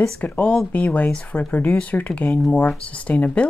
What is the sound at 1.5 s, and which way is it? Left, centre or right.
Speech, left.